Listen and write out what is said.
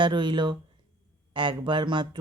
রইল। একবার মাত্র।